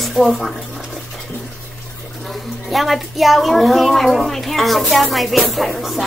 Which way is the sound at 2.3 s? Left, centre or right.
Centre.